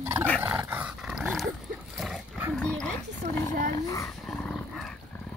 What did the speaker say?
On dirait qu'ils sont déjà amis.